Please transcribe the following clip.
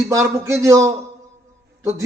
બહાર મૂકી દો તો.